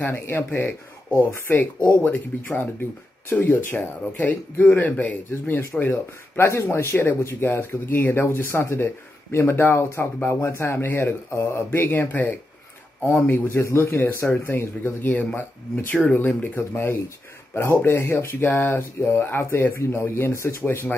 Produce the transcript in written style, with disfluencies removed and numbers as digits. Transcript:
Kind of impact or effect or what they can be trying to do to your child, okay? Good and bad, just being straight up. But I just want to share that with you guys because, again, that was just something that me and my dog talked about one time, and it had a big impact on me, was just looking at certain things because, again, my maturity limited because of my age. But I hope that helps you guys out there if, you know, you're in a situation like